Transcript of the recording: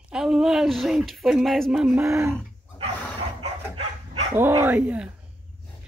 Olha lá, gente, foi mais mamar. Olha.